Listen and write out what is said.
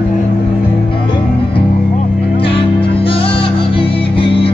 Got the money.